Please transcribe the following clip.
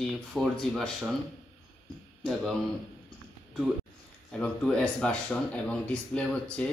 4G version এবং 2S version এবং display হচ্ছে।